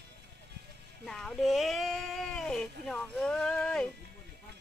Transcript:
หนาวเด้พี่น้องเอ้ย